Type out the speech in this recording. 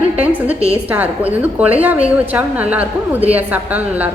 Times வந்து டேஸ்ட்டாக இருக்கும். இது வந்து கொலையாக வேக வச்சாலும் நல்லாயிருக்கும், முதிரியாக சாப்பிட்டாலும் நல்லாயிருக்கும்.